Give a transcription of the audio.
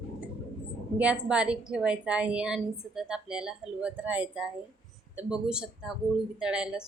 Gas बारीक ठेवायचा आहे आणि सतत आपल्याला हलवत राहायचं आहे. तर बघू शकता, गूळ वितळायला.